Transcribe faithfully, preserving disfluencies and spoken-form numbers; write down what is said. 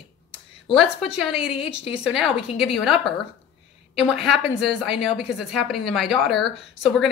Let's put you on A D H D so now we can give you an upper. And what happens is, I know because it's happening to my daughter, so we're gonna